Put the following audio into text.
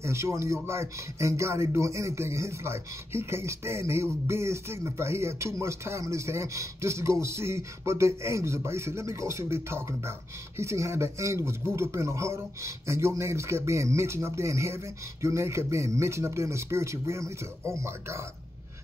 And showing in your life, and God ain't doing anything in his life. He can't stand it. He was being signified. He had too much time in his hand just to go see what the angels about. He said, let me go see what they're talking about. He seen how the angel was grouped up in a huddle, and your name just kept being mentioned up there in heaven. Your name kept being mentioned up there in the spiritual realm. He said, oh my God.